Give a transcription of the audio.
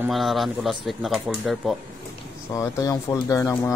Mga na-run ko last week, naka-folder po. So ito yung folder ng mga